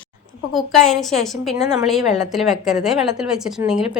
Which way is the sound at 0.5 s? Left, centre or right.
Centre.